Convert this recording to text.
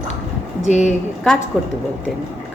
যে কাজ করতে বলতেন।